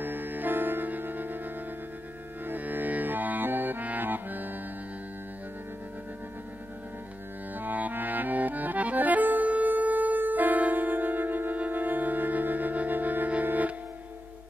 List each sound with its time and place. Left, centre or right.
0.0 s music: right
2.4 s music: right
7.5 s accordion: right